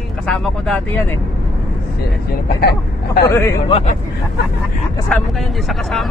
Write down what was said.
Kasama ko dati yan eh. Sino pa? Kasama ko yun, isa kasama.